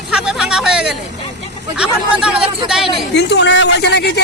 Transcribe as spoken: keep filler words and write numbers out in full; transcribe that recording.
থাকবে ভাঙা হয়ে গেলে। এখন পর্যন্ত আমাদের কিছু দেয়নি। কিন্তু ওনারা বলছে নাকি যে।